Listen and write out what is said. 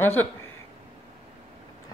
That's it.